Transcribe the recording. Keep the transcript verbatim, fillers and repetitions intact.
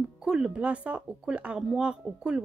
كل بلاصة وكل ارموار وكل.